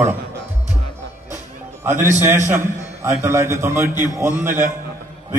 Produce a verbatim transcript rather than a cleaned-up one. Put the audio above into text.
അതിനുശേഷം ആയിരത്തി തൊള്ളായിരത്തി തൊണ്ണൂറ്റി ഒന്നില്.